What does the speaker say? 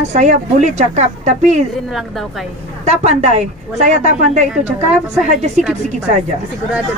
Saya boleh cakap, tapi Diri na lang daw kay tak pandai. Saya tak pandai itu cakap, sahaja sikit-sikit saja. Sigurado.